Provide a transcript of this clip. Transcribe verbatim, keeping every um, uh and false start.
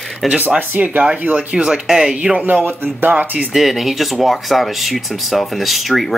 And just, I see a guy, he like, he was like, hey, you don't know what the Nazis did, and he just walks out and shoots himself in the street.